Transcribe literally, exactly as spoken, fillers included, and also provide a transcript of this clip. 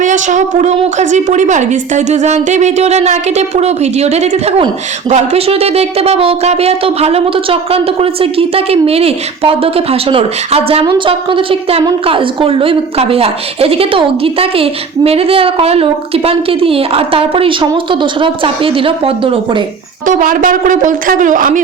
সহ পুরো মুখার্জি পরিবার। বিস্তারিত জানতে ভিডিওটা না কেটে পুরো ভিডিওটা দেখতে থাকুন। গল্পের শুরুতে দেখতে পাবো কাবেয়া তো ভালো মতো চক্রান্ত করেছে গীতাকে মেরে পদ্মকে ফাঁসানোর, আর যেমন চক্রান্ত ঠিক তেমন কাজ করলোই কাবেয়া। এদিকে তো গীতাকে মেরে দেওয়া করালো কৃপানকে দিয়ে, আর তারপরেই সমস্ত দোষারোপ চাপিয়ে দিল পদ্মর ওপরে। তো বারবার করে বলতে থাকলো আমি।